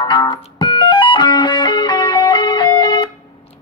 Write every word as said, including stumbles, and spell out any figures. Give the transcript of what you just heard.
(no speech)